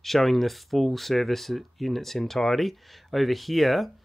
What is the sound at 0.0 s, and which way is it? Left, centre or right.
Speech, centre.